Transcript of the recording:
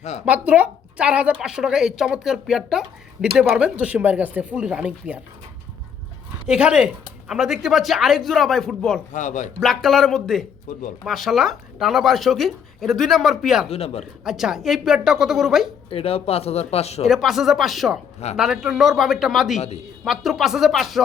হ্যাঁ। মাত্র 4500 টাকা এই চমৎকার পেয়ারটা নিতে পারবেন জসিম ভাইয়ের কাছ থেকে, full running pair. এখানে আমরা দেখতে পাচ্ছি আরেক জোড়া ভাই ফুটবল। হ্যাঁ ভাই। ব্ল্যাক কালারের মধ্যে। ফুটবল। মাশাআল্লাহ, টানা বার শৌখিন। এটা 2 নাম্বার পেয়ার। 2 নাম্বার। আচ্ছা, এই পেয়ারটা কত বড় ভাই? এটা 5500। এটা 5500। হ্যাঁ। ডানেরটা নর, বামেরটা মাদি। মাদি। মাত্র 5500।